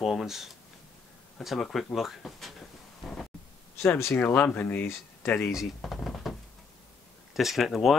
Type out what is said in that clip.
Performance. Let's have a quick look. Servicing a lamp in these, dead easy. Disconnect the wire.